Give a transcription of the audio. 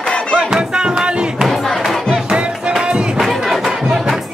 ओ जोता वाली, ओ शेर सवारी।